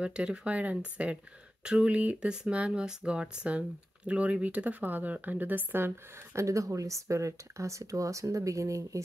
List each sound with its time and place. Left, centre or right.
0.0 s speech: centre
6.4 s speech: right